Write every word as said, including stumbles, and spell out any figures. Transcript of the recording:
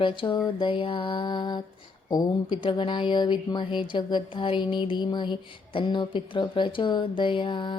प्रचोदयात्. ॐ पितृगणाय विद्महे जगद्धारिणी धीमहि तन्नो पितृ प्रचोदयात्.